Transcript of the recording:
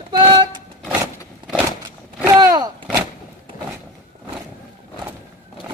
Cepat. Gerak.